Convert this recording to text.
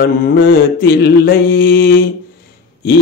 மன்னு தில்லை.